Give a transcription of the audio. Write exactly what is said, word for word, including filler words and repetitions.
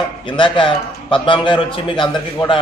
ఇందాక పద్మాం గారు వచ్చి మీకు అందరికీ కూడా.